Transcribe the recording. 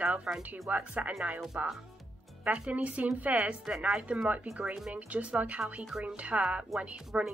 Girlfriend who works at a nail bar. Bethany soon fears that Nathan might be grooming, just like how he groomed her when running.